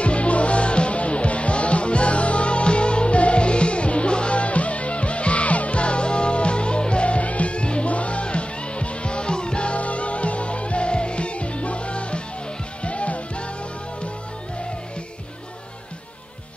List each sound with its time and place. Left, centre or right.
0.0 s music: left